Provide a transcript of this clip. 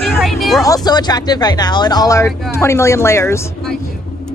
We're all so attractive right now in all our 20 million layers. I do.